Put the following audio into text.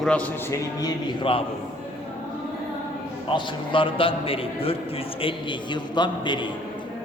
Burası Selimiye Mihrabı. Asırlardan beri, 450 yıldan beri.